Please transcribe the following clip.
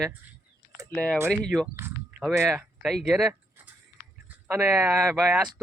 એટલે વરી ગયો. હવે કઈ ઘેરે. અને ભાઈ આજ.